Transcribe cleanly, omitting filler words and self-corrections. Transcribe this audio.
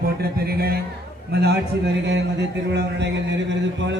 போற்ற பெறுக. உமது ஆட்சி வருக. உமது திருவுளம் உலகில் நிறைவேறுவது போல.